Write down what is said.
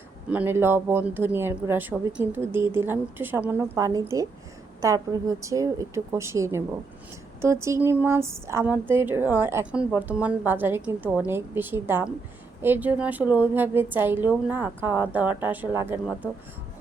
মানে লবণ, ধনিয়ার গুঁড়া সবই কিন্তু দিয়ে দিলাম। একটু সামান্য পানি দিয়ে তারপরে হচ্ছে একটু কষিয়ে নেব। তো চিংড়ি মাছ আমাদের এখন বর্তমান বাজারে কিন্তু অনেক বেশি দাম, এর জন্য আসলে ওইভাবে চাইলেও না খাওয়া দাওয়াটা আসলে আগের মতো।